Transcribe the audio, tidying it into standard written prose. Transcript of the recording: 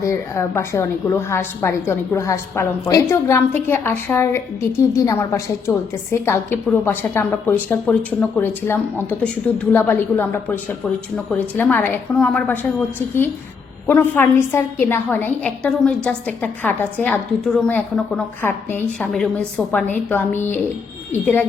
বাসায় অনেকগুলো হাঁস, বাড়িতে অনেকগুলো হাঁস পালন করে। এই তো গ্রাম থেকে আসার দ্বিতীয় দিন আমার বাসায় চলতেছে। কালকে পুরো বাসাটা আমরা পরিষ্কার পরিচ্ছন্ন করেছিলাম, অন্তত শুধু ধুলাবালিগুলো আমরা পরিষ্কার পরিচ্ছন্ন করেছিলাম। আর এখনও আমার বাসায় হচ্ছে কি কোনো ফার্নিচার কেনা হয় নাই। একটা রুমে জাস্ট একটা খাট আছে, আর দুটো রুমে এখনো কোনো খাট নেই, স্বামীর রুমে সোফা নেই। তো আমি ঈদের আগে